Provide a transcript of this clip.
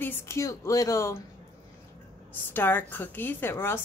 These cute little star cookies that were also